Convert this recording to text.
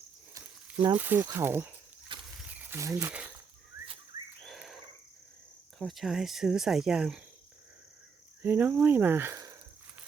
น้ำภูเขา เห็นไหมนี่ เขาใช้ซื้อสายยาง น้อยๆมา